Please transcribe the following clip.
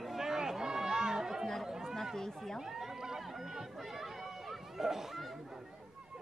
No, it's not the ACL.